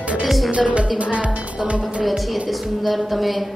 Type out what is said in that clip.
ଏତେ ସୁନ୍ଦର ପ୍ରତିଭା ତମ ପାଖରେ ଅଛି, ଏତେ ସୁନ୍ଦର ତମେ।